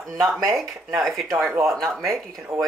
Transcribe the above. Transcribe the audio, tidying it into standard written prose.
Nutmeg. Now if you don't like nutmeg, you can always